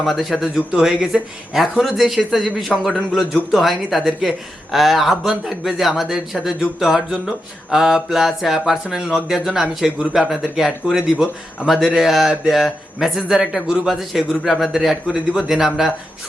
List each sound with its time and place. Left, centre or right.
0.0 s a man's voice: centre
1.5 s a man's voice: centre
13.2 s a man's voice: centre
15.1 s speech: centre
15.4 s speech: centre